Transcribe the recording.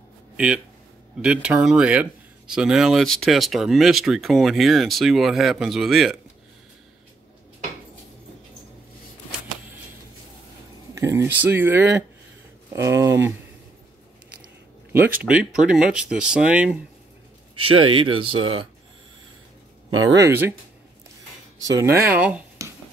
It did turn red. So now let's test our mystery coin here and see what happens with it. Can you see there? Looks to be pretty much the same shade as my Rosie. So now